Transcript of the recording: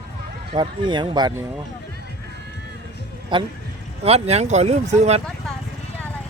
วัดอีหยังบาดเหนียว อัน วัดหยังก่อนลืมซื้อวัด วัดป่าสุริยาลัย